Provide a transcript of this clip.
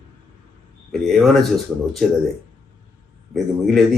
మీరు ఏమైనా చేసుకోండి, వచ్చేది అదే, మీకు మిగిలేది.